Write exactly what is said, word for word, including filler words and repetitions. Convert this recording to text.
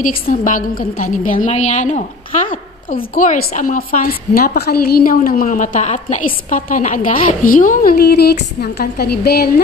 Lyrics ng bagong kanta ni Belle Mariano. At of course, ang mga fans, napakalinaw ng mga mata at naispata na agad yung lyrics ng kanta ni Belle.